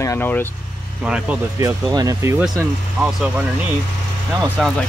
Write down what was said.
Thing I noticed when I pulled this vehicle in, if you listen also underneath, it almost sounds like